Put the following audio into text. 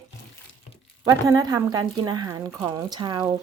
วัฒนธรรมการกินอาหารของชาว